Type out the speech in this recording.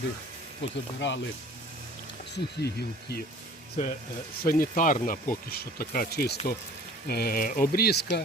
Позабирали сухі гілки. Це санітарна поки що така чисто обрізка.